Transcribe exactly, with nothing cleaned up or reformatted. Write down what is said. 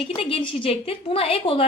Şekilde gelişecektir. Buna ek olarak